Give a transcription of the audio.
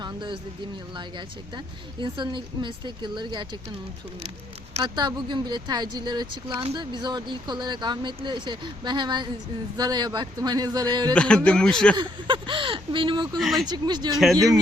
Anda özlediğim yıllar gerçekten. İnsanın ilk meslek yılları gerçekten unutulmuyor. Hatta bugün bile tercihler açıklandı. Biz orada ilk olarak Ahmet'le ben hemen Zara'ya baktım. Hani Zara'ya öğretmenim. Ben de Muş'a. Benim okulum açıkmış diyorum. Kendim.